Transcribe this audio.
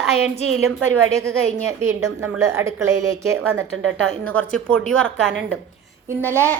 Iron ചെയ്യലും പരിപാടിയൊക്കെ കഴിഞ്ഞ് വീണ്ടും നമ്മൾ അടുക്കളയിലേക്ക് വന്നിട്ടുണ്ട് കേട്ടോ. ഇന്ന് കുറച്ച് പൊടി വറക്കാനുണ്ട്. ഇന്നലെ